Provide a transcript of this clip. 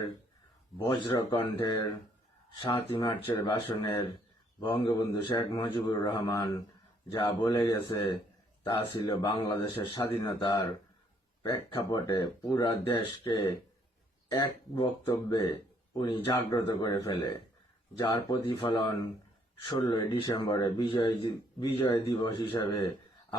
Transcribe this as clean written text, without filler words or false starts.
বজ্রকণ্ঠের 7ই মার্চের ভাষণের বঙ্গবন্ধু শেখ মুজিবুর রহমান যা বলে গেছে তা ছিল বাংলাদেশের স্বাধীনতার প্রেক্ষাপটে পুরা দেশকে এক বক্তব্যে উনি জাগ্রত করে ফেলে, যার প্রতিফলন 16ই ডিসেম্বরে বিজয় দিবস হিসাবে।